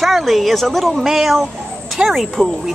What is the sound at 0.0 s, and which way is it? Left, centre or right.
A woman's voice, centre.